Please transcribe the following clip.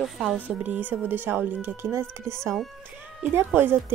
Eu falo sobre isso, eu vou deixar o link aqui na descrição. E depois eu